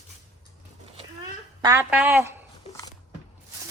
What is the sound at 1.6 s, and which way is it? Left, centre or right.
Speech, centre.